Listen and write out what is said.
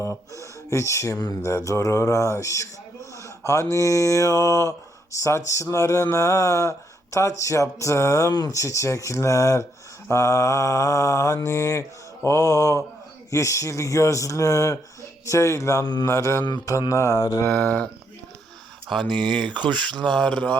İçimde durur aşk. Hani o saçlarına taç yaptım çiçekler. Hani o yeşil gözlü ceylanların pınarı. Hani kuşlar.